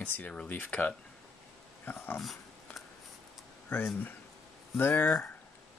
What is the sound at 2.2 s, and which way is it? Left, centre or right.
Dog, centre.